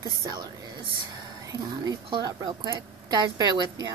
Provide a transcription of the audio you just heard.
The seller is. Hang on, let me pull it up real quick. Guys, bear with me.